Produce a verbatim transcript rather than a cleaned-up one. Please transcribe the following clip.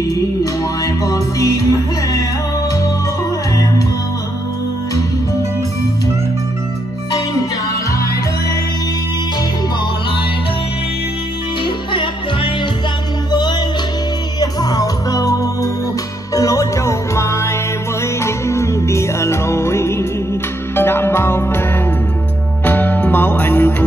Ngoài con tim héo em ơi, xin trả lại đây, bỏ lại đây, thép gai răng với lý hào dâu, lỗ châu mai với những địa lối đã bao phen máu anh.